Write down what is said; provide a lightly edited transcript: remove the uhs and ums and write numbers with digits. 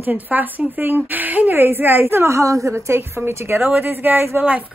Fasting thing. Anyways, guys, I don't know how long it's gonna take for me to get over this, guys, but life